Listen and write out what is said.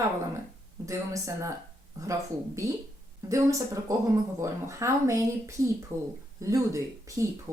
Правилами. Дивимося на графу B. Дивимося, про кого ми говоримо. How many people? Люди, people.